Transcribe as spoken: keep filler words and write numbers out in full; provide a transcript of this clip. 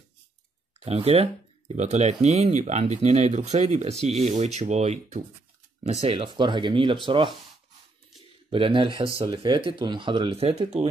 تمام كده؟ يبقى طلع اتنين، يبقى عندي اتنين هيدروكسيد، يبقى سي اي أو اتش by اتنين. مسائل أفكارها جميلة بصراحة، بدأناها الحصة اللي فاتت والمحاضرة اللي فاتت.